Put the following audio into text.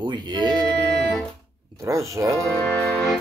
У ели дрожат.